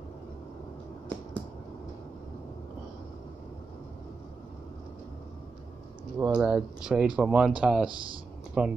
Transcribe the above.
Well, that trade for Montas from